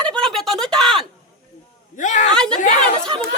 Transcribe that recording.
Borok beton rwi ton. Aino beaini samung.